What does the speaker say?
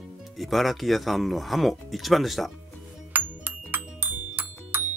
茨城屋さんのハモ一番でした。